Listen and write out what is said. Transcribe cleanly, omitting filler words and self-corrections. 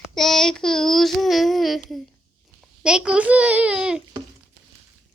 내 구슬. 내 구슬.